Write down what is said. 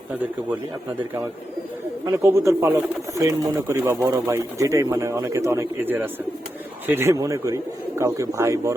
আপনাদেরকে বলি, আপনাদেরকে আমার মানে কবুতর পালক ফ্রেন্ড মনে করি বা বড় ভাই, যেটাই মানে অনেকে তো অনেক এজের আছেন, সেটাই মনে করি, কাউকে ভাই বড়।